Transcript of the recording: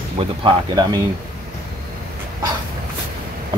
With a pocket. I mean,